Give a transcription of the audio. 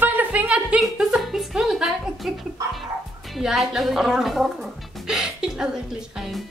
Meine Fingernägel sind so lang. Ja, ich lasse euch gleich rein.